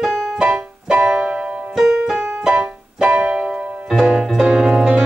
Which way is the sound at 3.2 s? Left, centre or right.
Centre.